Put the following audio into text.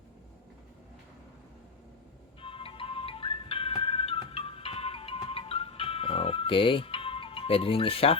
Okay. Pwede rin i-shuffle.